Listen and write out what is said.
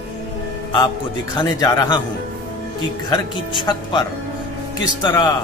आपको दिखाने जा रहा हूं कि घर की छत पर किस तरह।